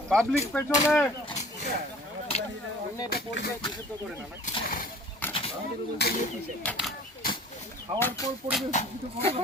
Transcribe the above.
Public পেছনে। খাওয়ার পর পরিবেশ দূষিত।